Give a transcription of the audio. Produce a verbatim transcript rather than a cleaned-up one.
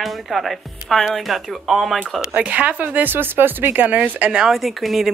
Finally thought I finally got through all my clothes. Like half of this was supposed to be Gunner's, and now I think we need to